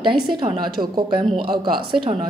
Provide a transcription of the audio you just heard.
တိုင်းစစ်ဌာနချုပ်ကွပ်ကဲမှုအောက်က စစ်ဌာန